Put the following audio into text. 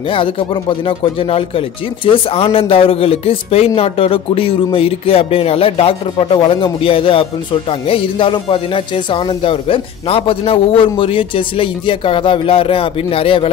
அதுக்கப்புறம் பார்த்தீங்கன்னா கொஞ்ச நாள் கழிச்சு செஸ் ஆனந்த் அவர்களுக்கு ஸ்பெயின் நாட்டோட குடியுரிமை இருக்கு அப்படின்னால டாக்டர் பட்டம் வழங்க முடியாது அப்படின்னு சொல்லிட்டாங்க. இருந்தாலும் பார்த்தீங்கன்னா செஸ் ஆனந்த் அவர்கள் நான் பார்த்தீங்கன்னா ஒவ்வொரு முறையும் செஸ்ல இந்தியாக்காக தான் விளையாடுறேன் அப்படின்னு நிறைய.